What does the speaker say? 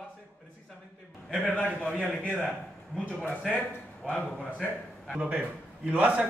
Es verdad que todavía le queda mucho por hacer, o algo por hacer, europeo. Y lo hace.